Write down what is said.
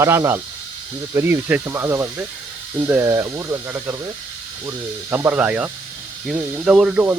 மறாநாள் இது பெரிய விசேஷமாக வந்து இந்த ஊரில் நடக்கிறது ஒரு சம்பிரதாயம். இது இந்த வருடம்.